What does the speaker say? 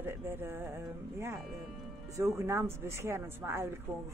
Werden zogenaamd beschermd, maar eigenlijk gewoon.